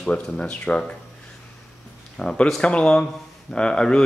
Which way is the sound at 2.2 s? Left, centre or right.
Centre.